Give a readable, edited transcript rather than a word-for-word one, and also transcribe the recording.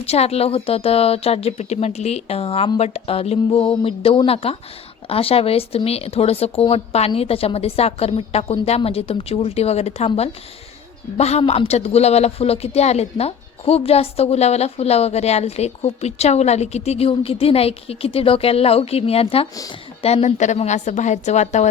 विचारलं होतं तर ChatGPT म्हटली आंबट लिंबू मीठ देऊ नका, अशा वेळेस तुम्ही थोडंसं कोमट पाणी त्याच्यामध्ये साखर मीठ टाकून द्या, म्हणजे तुमची उलटी वगैरे थांबल. पहा आमच्यात गुलाबाला फुलं किती आलेत ना, खूप जास्त गुलाबाला फुलं वगैरे आलते. खूप इच्छा होऊ लागली किती घेऊन किती नाही, की किती डोक्याला लावू की मी आता. त्यानंतर मग असं बाहेरचं वातावरण.